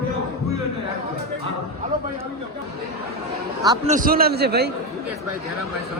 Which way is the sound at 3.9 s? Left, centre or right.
Right.